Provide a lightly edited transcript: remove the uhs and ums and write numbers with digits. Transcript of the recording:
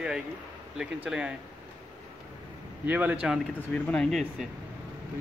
आएगी, लेकिन चले आए ये वाले चांद की तस्वीर बनाएंगे इससे। तो।